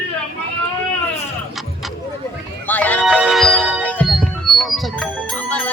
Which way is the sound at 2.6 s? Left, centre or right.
Centre.